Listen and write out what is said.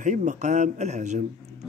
مقام العجم.